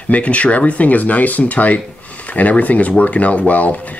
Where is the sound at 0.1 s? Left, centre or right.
Left.